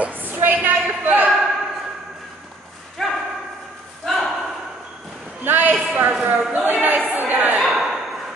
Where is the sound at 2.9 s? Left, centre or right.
Centre.